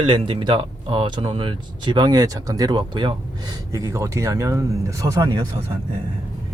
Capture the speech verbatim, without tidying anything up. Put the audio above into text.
랜드입니다. 어, 저는 오늘 지방에 잠깐 내려왔고요. 여기가 어디냐면 서산이에요, 서산. 예.